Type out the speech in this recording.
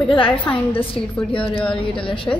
Because I find the street food here really delicious.